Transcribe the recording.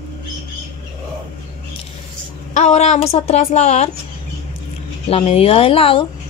Ahora vamos a trasladar la medida del lado.